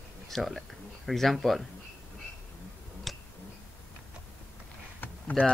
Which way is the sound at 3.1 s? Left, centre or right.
Centre.